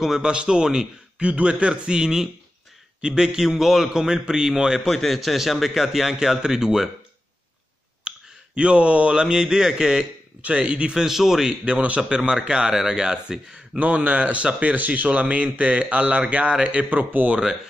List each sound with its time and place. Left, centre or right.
0.2 s speech: right
1.2 s a man's voice: right; by 3.9 s centre
3.9 s a man's voice: centre
4.8 s a man's voice: centre
8.1 s clicking: right
8.5 s speech: right
10.4 s a man's voice: right
11.0 s a man's voice: centre
11.4 s speech: right
13.7 s a man's voice: right